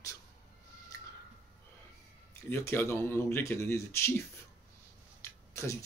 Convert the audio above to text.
C'est-à-dire qu'il y a en anglais qui a donné The Chief, très